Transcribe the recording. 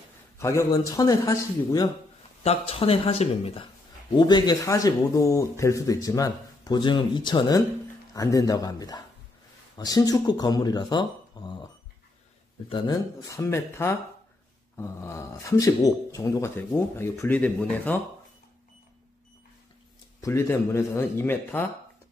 가격은 1000에 40이고요. 딱 1000에 40입니다. 500에 45도 될 수도 있지만 보증금 2000은 안 된다고 합니다. 신축급 건물이라서 일단은 3m 35 정도가 되고, 여기 분리된 문에서는 2m.